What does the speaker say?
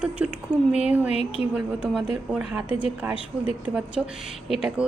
চুটকু মেয়ে হয়ে কি বলবো তোমাদের, ওর হাতে যে কাশফুল দেখতে পাচ্ছ এটাকেও।